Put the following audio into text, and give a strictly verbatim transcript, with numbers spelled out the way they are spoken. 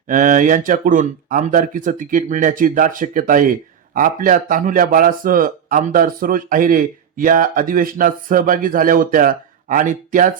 अ, यांच्याकडून आमदारकीचं तिकीट मिळण्याची दाट शक्यता आहे. आपल्या तान्हुल्या बाळासह आमदार सरोज आहिरे या अधिवेशनात सहभागी झाल्या होत्या आणि त्याच.